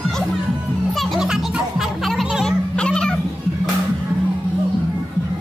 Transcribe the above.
Sir इनके साथ एक बार हेलो हेलो करते हुए, हेलो हेलो।